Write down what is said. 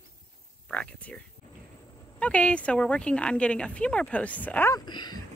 Brackets here. Okay, so we're working on getting a few more posts up.